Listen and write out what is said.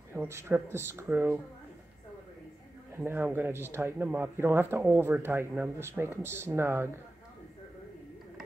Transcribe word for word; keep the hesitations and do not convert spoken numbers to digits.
Don't strip the screw. And now I'm gonna just tighten them up. You don't have to over tighten them, just make them snug.